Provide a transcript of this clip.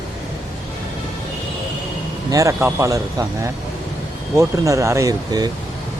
நேர காப்பாளர் இருக்காங்க. ஓட்டுநர் அறை இருக்குது.